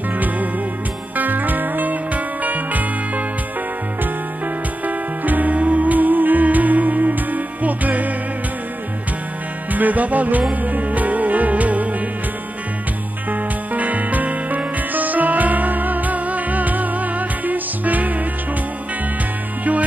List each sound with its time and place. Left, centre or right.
1.1 s music: right
4.8 s music: right
9.7 s music: right
13.3 s music: right